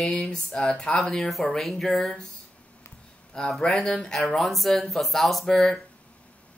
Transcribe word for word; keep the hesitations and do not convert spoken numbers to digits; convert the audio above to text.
James uh, Tavernier for Rangers. Uh, Brenden Aaronson for Salzburg.